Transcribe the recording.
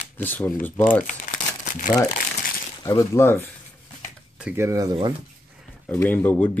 This one was bought, but I would love to get another one. A rainbow would be.